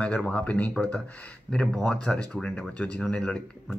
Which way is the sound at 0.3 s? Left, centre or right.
Centre.